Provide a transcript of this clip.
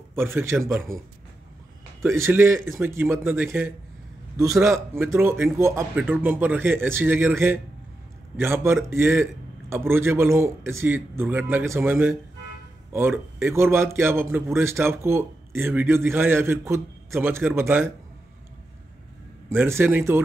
Perfection पर हों। तो इसलिए इसमें कीमत न देखें। दूसरा मित्रों, इनको आप पेट्रोल पंप पर रखें, ऐसी जगह रखें जहाँ पर ये अप्रोचेबल हो ऐसी दुर्घटना के समय में। और एक और बात कि आप अपने पूरे स्टाफ को यह वीडियो दिखाएं या फिर खुद समझ कर बताएं, मेरे से नहीं तो और।